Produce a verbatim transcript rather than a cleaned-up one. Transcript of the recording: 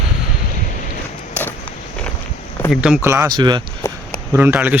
एकदम class view है। रुनटाल के।